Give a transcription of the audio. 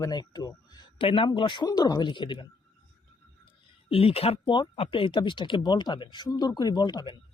না একটু। তাই নামগুলো সুন্দরভাবে লিখে দিবেন। লিখার পর আপনি এই তাবিজটাকে বলটাবেন, সুন্দর করে বলটাবেন।